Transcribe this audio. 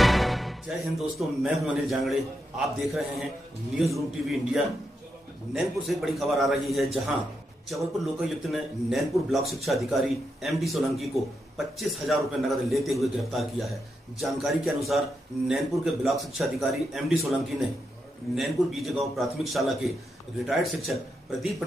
जय हिंद दोस्तों, मैं हूं अनिल जांगड़े। आप देख रहे हैं news room TV India. Nainpur से एक बड़ी खबर आ रही है, जहां जबलपुर लोकायुक्त ने नैनपुर ब्लॉक शिक्षा अधिकारी MD Solanki को 25,000 रुपए नकद लेते हुए गिरफ्तार किया है। जानकारी के अनुसार नैनपुर के ब्लॉक शिक्षा अधिकारी MD Solanki ने नैनपुर बीजे गांव प्राथमिक शाला के रिटायर्ड शिक्षक प्रदीप।